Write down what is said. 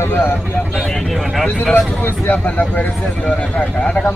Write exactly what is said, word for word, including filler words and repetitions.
Sisi ni wachukuzi hapa, nakuelezea vile wanataka. Hata kama.